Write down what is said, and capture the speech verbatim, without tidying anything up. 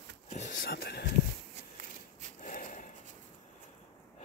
This is something.